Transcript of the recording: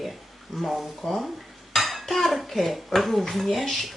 Mąką. Tarkę również.